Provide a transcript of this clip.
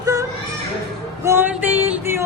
Gol değil diyor.